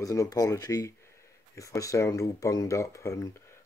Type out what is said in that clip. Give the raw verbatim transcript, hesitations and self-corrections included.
With an apology if I sound all bunged up and